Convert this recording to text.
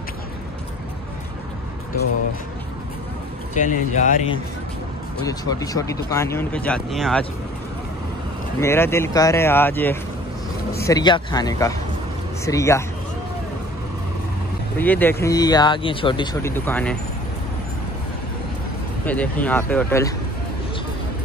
तो चलें जा रहे हैं, वो जो छोटी छोटी दुकानें हैं उन पे जाते हैं। आज मेरा दिल कर रहा है आज सरिया खाने का, सरिया। तो ये देखें जी, ये आ गई हैं छोटी छोटी दुकानें। ये देखें यहाँ पे होटल।